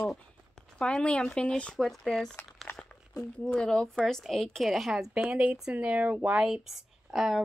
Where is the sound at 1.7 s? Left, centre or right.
Centre.